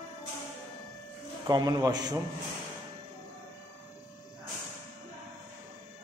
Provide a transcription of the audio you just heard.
Common washroom.